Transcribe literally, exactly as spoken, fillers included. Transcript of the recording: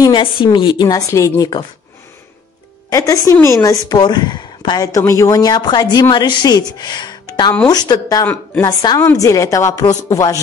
Имя семьи и наследников. Это семейный спор, поэтому его необходимо решить, потому что там на самом деле это вопрос уважения.